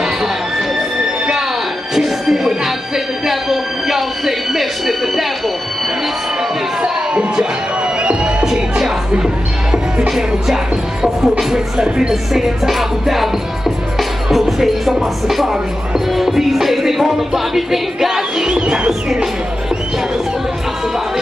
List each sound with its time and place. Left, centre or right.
2.0 s music: centre
3.3 s a sound: centre
6.8 s speech: right
8.0 s crowd: right
8.5 s music: centre
18.5 s speech: centre